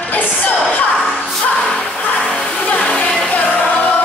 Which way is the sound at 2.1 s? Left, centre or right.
Left.